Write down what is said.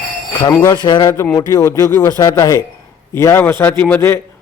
खामगाव शहरात मोठी औद्योगिक वसाहत आहे. या वसाहतीमध्ये.